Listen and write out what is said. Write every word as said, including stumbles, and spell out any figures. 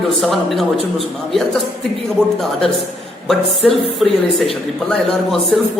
Seven அப்படின்னு நம்ம வச்சுருந்தோம் சொன்னா, we are just thinking about the others. But self realization, இப்பெல்லாம் எல்லாருக்கும் செல்ஃப்.